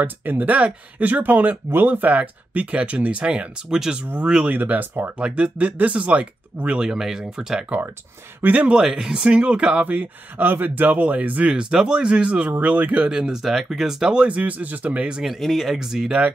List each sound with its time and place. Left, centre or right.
0.0 s speech: right; by 3.9 s centre
4.5 s speech: right
5.2 s speech: right
6.8 s speech: centre
8.5 s speech: right
8.7 s speech: centre
9.8 s speech: right
11.5 s speech: centre
12.4 s speech: right
13.0 s speech: centre
13.4 s speech: centre
14.2 s speech: right
15.2 s speech: centre